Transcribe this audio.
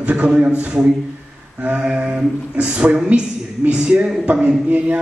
Wykonując swoją misję upamiętnienia.